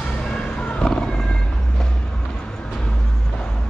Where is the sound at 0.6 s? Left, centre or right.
Centre.